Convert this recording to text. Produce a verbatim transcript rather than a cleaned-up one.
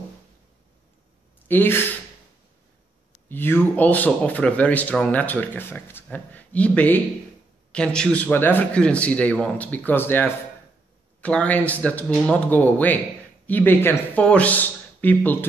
If you also offer a very strong network effect. Eh? eBay can choose whatever currency they want because they have clients that will not go away. eBay can force people to